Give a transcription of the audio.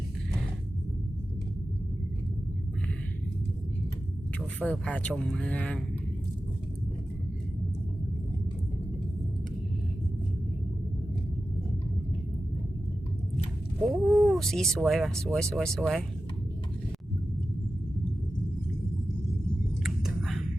โชเฟอร์พาชมเมือง โอ้สีสวยว่ะ สวยสวยสวย